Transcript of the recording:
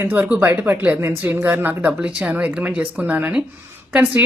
ఇంతవరకు బయటపెట్టలేదు, నేను శ్రీను గారు నాకు డబ్బులు ఇచ్చాను, అగ్రిమెంట్ చేసుకున్నానని. కానీ శ్రీను